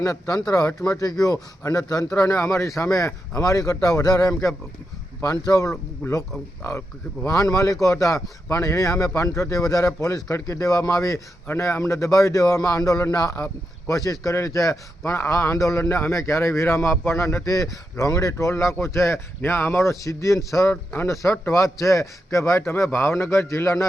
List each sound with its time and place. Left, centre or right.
0.0 s speech: left
2.1 s speech: left
3.7 s a man's voice: left
5.2 s speech: left
6.0 s speech: left
6.6 s a man's voice: left
7.3 s a man's voice: left